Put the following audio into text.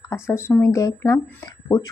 আসার সময় দেখলাম প্রচুর।